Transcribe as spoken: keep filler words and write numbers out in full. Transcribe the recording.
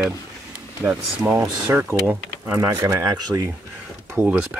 That small circle, I'm not gonna actually pull this